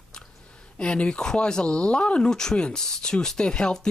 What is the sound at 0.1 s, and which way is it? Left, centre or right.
Speech, centre.